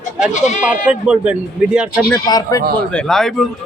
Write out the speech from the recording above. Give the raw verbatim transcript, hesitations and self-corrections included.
একদম পারফেক্ট বলবেন, মিডিয়ার সামনে পারফেক্ট বলবেন। লাইভ।